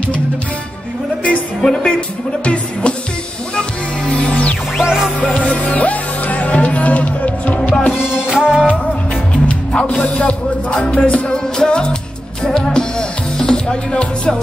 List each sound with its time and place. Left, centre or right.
1.6 s music: centre
4.8 s music: centre
5.4 s music: left
5.8 s music: left
8.0 s music: centre
8.6 s music: left